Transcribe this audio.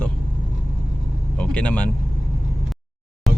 Okay naman.